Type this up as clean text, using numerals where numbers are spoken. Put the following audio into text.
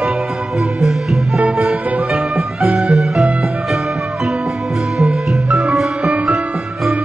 (no speech)